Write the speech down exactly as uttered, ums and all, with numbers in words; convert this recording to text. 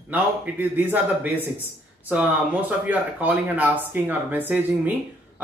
Now it is, these are the basics. So uh, most of you are calling and asking or messaging me.